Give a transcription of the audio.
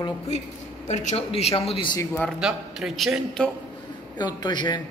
Eccolo qui, perciò diciamo di sì, guarda, 300 e 800.